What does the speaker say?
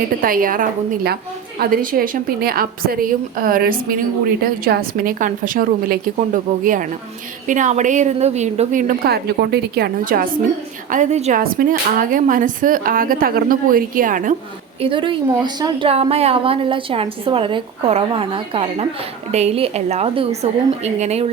തയ്യാറാകുന്നില്ല. അതിനുശേഷം പിന്നെ അപ്സരയും റസ്മിനും കൂടിയിട്ട് ജാസ്മിനെ കൺഫെഷൻ റൂമിലേക്ക് കൊണ്ടുപോവുകയാണ്. പിന്നെ അവിടെ ഇരുന്ന് വീണ്ടും വീണ്ടും കരഞ്ഞുകൊണ്ടിരിക്കുകയാണ് ജാസ്മിൻ. അതായത് ജാസ്മിന് ആകെ മനസ്സ് ആകെ തകർന്നു പോയിരിക്കുകയാണ്. ഇതൊരു ഇമോഷണൽ ഡ്രാമയാവാനുള്ള ചാൻസസ് വളരെ കുറവാണ്. കാരണം ഡെയിലി എല്ലാ ദിവസവും ഇങ്ങനെയുള്ള